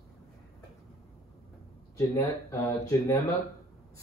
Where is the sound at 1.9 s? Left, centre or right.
Centre.